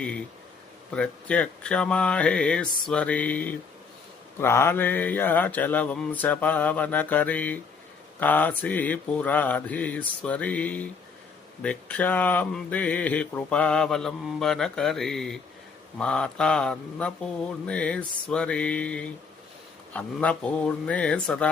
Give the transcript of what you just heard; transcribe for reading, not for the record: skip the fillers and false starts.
ప్రత్యక్ష మాహేశ్వరి ప్రాళేయాచలవంశపావనకరి కాశీపురాధీశ్వరి భిక్షాం దేహి కృపావలంబనకరి మాతాన్నపూర్ణేశ్వరి. అన్నపూర్ణే సదా.